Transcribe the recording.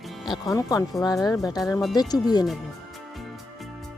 এখন কর্নফ্লাওয়ারের ব্যাটারের মধ্যে চুবিয়ে নেব।